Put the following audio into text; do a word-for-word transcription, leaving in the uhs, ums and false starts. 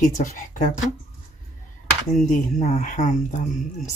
كيته في الحكاكه. عندي هنا حامضه.